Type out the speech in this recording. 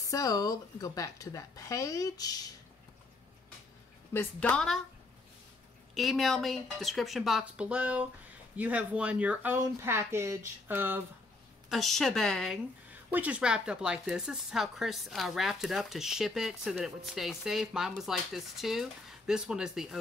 So let me go back to that page. Miss Donna, email me, description box below. You have won your own package of a Shabang, which is wrapped up like this. This is how Chris wrapped it up to ship it so that it would stay safe. Mine was like this too. This one is the